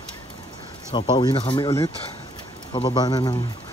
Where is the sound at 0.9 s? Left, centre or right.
Centre.